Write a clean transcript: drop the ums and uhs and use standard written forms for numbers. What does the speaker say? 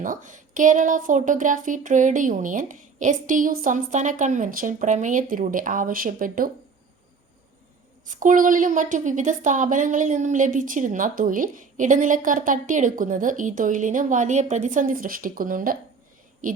Kerala photography trade union STU സംസ്ഥാന convention പ്രമേയത്തിലൂടെ ആവശ്യപ്പെട്ടു. സ്കൂളുകളിലും മറ്റു വിവിധ സ്ഥാപനങ്ങളിൽ നിന്നും ലഭിച്ചിരുന്ന തൊഴിൽ ഇടനിലക്കാർ തട്ടിയെടുക്കുന്നത് ഈ തൊഴിലിന് വലിയ പ്രതിസന്ധി സൃഷ്ടിക്കുന്നുണ്ട്. ഈ